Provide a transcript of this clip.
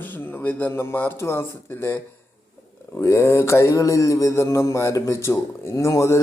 വിതരണം മാർച്ച് മാസത്തിലെ കൈകളിൽ വിതരണം ആരംഭിച്ചു. ഇന്നു മുതൽ.